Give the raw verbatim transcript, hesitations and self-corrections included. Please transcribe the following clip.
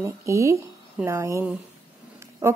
E nine.